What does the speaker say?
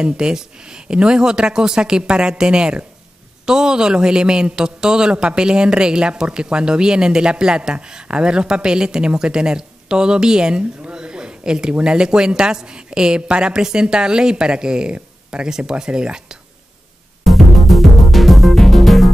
No es otra cosa que para tener todos los elementos, todos los papeles en regla, porque cuando vienen de La Plata a ver los papeles tenemos que tener todo bien, el Tribunal de Cuentas, para presentarles y para que se pueda hacer el gasto.